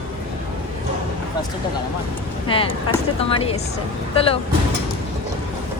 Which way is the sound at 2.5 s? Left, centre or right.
Centre.